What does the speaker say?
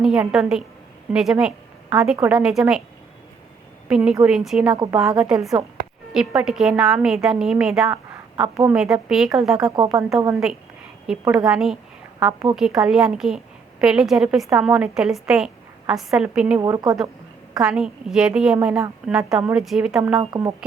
అని అంటుంది. నిజమే, అది కూడా నిజమే. పిన్ని గురించి నాకు బాగా తెలుసు. ఇప్పటికే నా మీద, నీ మీద, అప్పు మీద పీకల దాకా కోపంతో ఉంది. ఇప్పుడు కానీ అప్పుకి కళ్యాణ్కి పెళ్లి జరిపిస్తాము అని తెలిస్తే అస్సలు పిన్ని ఊరుకోదు. కానీ ఏది ఏమైనా నా తమ్ముడి జీవితం నాకు ముఖ్యం.